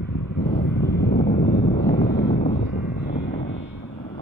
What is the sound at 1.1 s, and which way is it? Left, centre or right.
Wind noise, left.